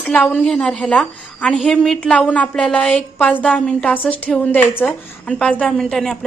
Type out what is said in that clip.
लावून घेणार ह्याला आणि हे मीठ लावून आपल्याला एक 5-10 मिनटं असंच ठेवून द्यायचं आणि 5-10 मिनिटांनी आपल्याला.